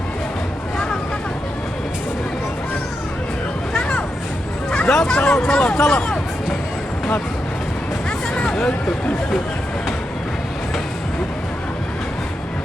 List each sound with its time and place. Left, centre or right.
3.8 s vehicle: left
4.9 s speech: centre
8.4 s music: centre